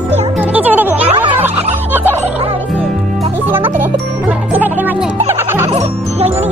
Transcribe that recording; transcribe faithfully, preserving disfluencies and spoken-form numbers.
YouTube デビュー。あら、嬉しい。じゃあ、編集頑張ってね。誰か電話に。病院のね。